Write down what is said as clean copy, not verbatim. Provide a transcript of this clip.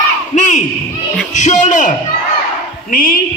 Knee, shoulder, knee.